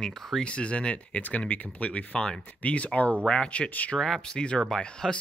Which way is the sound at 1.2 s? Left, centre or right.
Left.